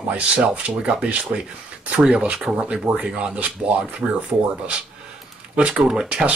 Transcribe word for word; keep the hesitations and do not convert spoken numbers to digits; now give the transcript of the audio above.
Myself. So we got basically three of us currently working on this blog, three or four of us. Let's go to a test.